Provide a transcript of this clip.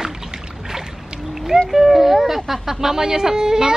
Mamanya.